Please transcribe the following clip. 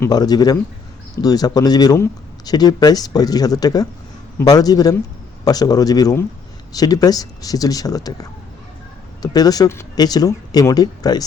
12 GB RAM, 256 GB ROM, সেটির price 35,000 টাকা। 12 GB RAM, 512 GB ROM, সেটির প্রাইস 46,000 টাকা। তো প্রিয় দর্শক, এই ছিল এই মোবাইলটির প্রাইস।